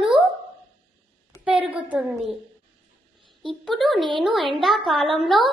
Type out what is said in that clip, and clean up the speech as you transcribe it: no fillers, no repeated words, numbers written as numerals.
పెరుగుతుంది. ఇప్పుడు నేను ఎండాకాలంలో.